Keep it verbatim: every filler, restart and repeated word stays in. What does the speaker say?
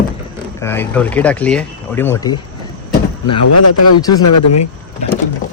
का एक ढोलकी टाकली आहे एवढी मोठी आणि आवाज आता काय विचारूच नका तुम्ही.